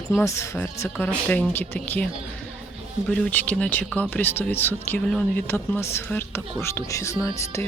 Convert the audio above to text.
Атмосфер, це коротенькі такі брючки, наче капрі, 100% льон від Атмосфер. Також тут 16.